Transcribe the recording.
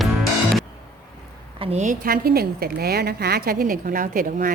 อันนี้ชั้นที่ 1 เสร็จแล้วนะคะ ชั้นที่ 1 ของเราเสร็จออกมา